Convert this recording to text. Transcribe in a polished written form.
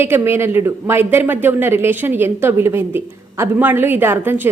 ఏకైక మేనల్లుడు. మా ఇద్దరి మధ్య ఉన్న రిలేషన్ ఎంతో విలువైంది. అభిమానులు ఇది అర్థం.